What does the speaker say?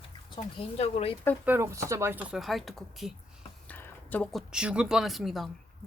전 개인적으로 이 빼빼로가 진짜 맛있었어요. 화이트 쿠키. 저 먹고 죽을 뻔했습니다.